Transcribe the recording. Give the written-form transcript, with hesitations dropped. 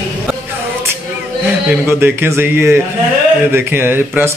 इनको देखें सही, ये देखें, ये प्रेस।